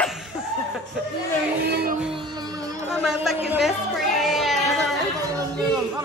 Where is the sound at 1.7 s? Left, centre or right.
Right.